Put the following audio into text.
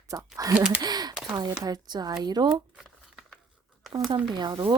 저의 발주 아이로 풍선 베어로.